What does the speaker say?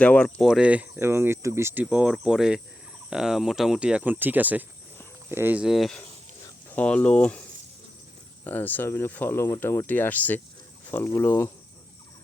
দেওয়ার পরে এবং একটু বৃষ্টি পাওয়ার পরে মোটামুটি এখন ঠিক আছে। এই যে ফলও, সয়াবিনের ফলও মোটামুটি আসছে, ফলগুলো।